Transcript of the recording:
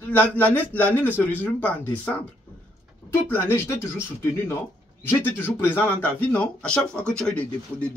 L'année ne se résume pas en décembre. Toute l'année, j'étais toujours soutenu, non? J'étais toujours présent dans ta vie, non? À chaque fois que tu as eu des